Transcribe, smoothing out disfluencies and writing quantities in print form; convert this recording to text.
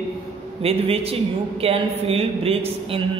With which you can feel bricks in.